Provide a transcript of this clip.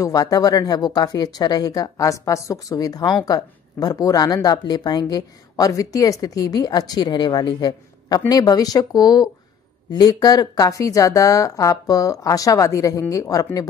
वातावरण है वो काफ़ी अच्छा रहेगा। आसपास सुख सुविधाओं का भरपूर आनंद आप ले पाएंगे और वित्तीय स्थिति भी अच्छी रहने वाली है। अपने भविष्य को लेकर काफ़ी ज़्यादा आप आशावादी रहेंगे और अपने